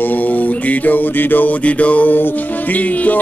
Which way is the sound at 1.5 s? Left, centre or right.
Left.